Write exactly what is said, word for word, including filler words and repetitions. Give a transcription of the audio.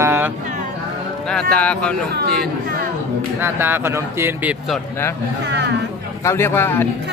หน้าตาขนมจีน หน้าตาขนมจีนบีบสดนะ เขาเรียกว่า